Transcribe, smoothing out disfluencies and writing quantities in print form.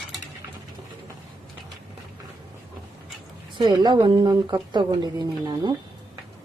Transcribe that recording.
So ಎಲ್ಲ ಒಂದೊಂದು cup ತಗೊಂಡಿದ್ದೀನಿ ನಾನು.